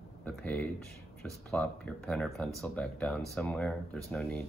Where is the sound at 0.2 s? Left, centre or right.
Centre.